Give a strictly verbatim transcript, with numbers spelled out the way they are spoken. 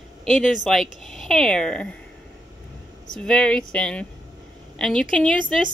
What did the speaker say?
It is like hair. It's very thin. And you can use this.